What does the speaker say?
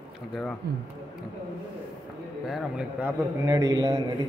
ஓகேவா? வேறு நம்மளுக்கு பேப்பர் பின்னாடி இல்லாதங்காட்டி.